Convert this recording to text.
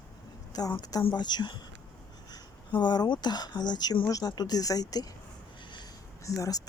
Так, там бачу ворота, але чи можна туди зайти? Зараз.